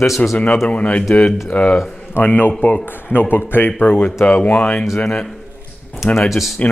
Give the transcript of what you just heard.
This was another one I did on notebook paper with lines in it. And I just,